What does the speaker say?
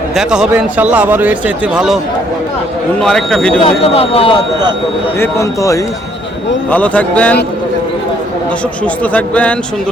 দেখা হবে ইনশাল্লাহ আবারও এর চাইতে ভালো অন্য আরেকটা ভিডিও নিয়ে। এই পর্যন্তই, ভালো থাকবেন দর্শক, সুস্থ থাকবেন, সুন্দর।